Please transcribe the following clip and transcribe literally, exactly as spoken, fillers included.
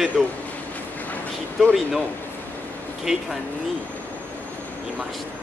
れど、一人の警官にいました。